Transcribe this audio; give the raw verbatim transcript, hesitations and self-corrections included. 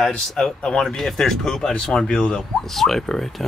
I just, I, I want to be, if there's poop, I just want to be able to swipe it right down.